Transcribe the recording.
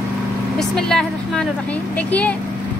बिस्मिल्लाहिर्रहमानिर्रहीम। देखिए,